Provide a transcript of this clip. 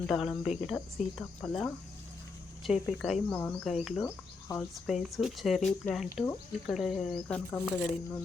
ದಾಳಿಂಬೆ ಗಿಡ, ಸೀತಾಫಲ, ಚೇಪೆಕಾಯಿ, ಮಾವಿನಕಾಯಿಗಳು, all Spice, cherry plant, ಈ ಕಡೆ ಕನಕಾಂಬರ ಗಿಡ ಇನ್ನೊಂದು.